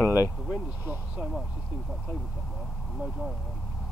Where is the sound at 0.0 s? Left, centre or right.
Left.